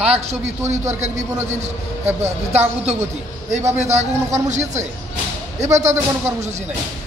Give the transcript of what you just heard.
শাক সবজি, তরি তরকারি, বিভিন্ন জিনিস দাম ঊর্ধ্বগতি, এইভাবে তাদের কোনো কর্মসূচি আছে? এবার তাদের কোনো কর্মসূচি নাই।